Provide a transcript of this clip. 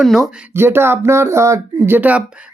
জন্য যেটা আপনার যেটা।